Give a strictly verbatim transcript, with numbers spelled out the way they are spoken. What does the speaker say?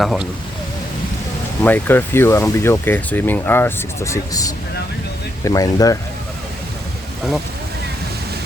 Panahon. May curfew ang videoke, swimming hours six to six. Reminder. Ano?